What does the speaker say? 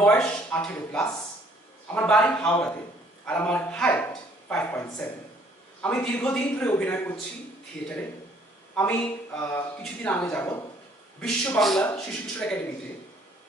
বয়স 18+, আমার বাড়ি হাওড়াতে আর আমার হাইট 5.7। আমি দীর্ঘদিন ধরে অভিনয় করছি থিয়েটারে। আমি কিছুদিন আগে যাবৎ বিশ্ব বাংলা শিশু কিশোর একাডেমিতে।